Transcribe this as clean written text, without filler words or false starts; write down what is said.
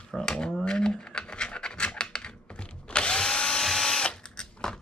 Front one.